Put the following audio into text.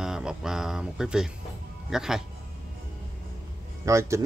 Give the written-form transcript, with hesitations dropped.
Bọc một cái viền rất hay. Rồi chỉnh.